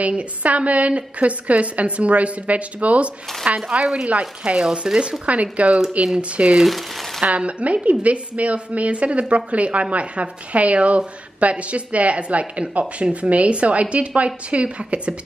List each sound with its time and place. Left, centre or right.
0.4 s speech: right
4.9 s speech: right
5.2 s speech: right
6.6 s speech: centre
7.2 s speech: right